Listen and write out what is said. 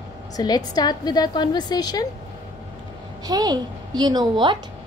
So let's start with our conversation. Hey, you know what?